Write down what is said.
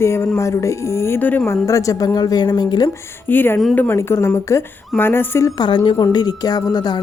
ദേവന്മാരുടെ ഏതൊരു മന്ത്രജപങ്ങൾ വേണമെങ്കിലും ഈ 2 മണിക്കൂർ നമുക്ക് മനസ്സിൽ പറഞ്ഞുകൊണ്ടിരിക്കാവുന്നതാണ്.